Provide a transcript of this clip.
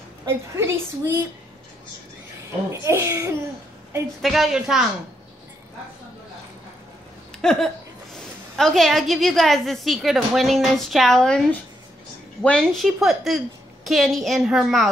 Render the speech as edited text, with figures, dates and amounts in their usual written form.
It's pretty sweet. And it's Stick out your tongue. Okay, I'll give you guys the secret of winning this challenge. When she put the candy in her mouth,